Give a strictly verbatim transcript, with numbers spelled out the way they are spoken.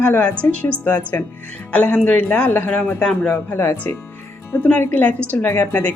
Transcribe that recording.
ভালো আছেন, সুস্থ আছেন। আলহামদুলিল্লাহ, আল্লাহর রহমতে আমরাও ভালো আছি। নতুন আরেকটি লাইফস্টাইল ব্লগে আপনাদের।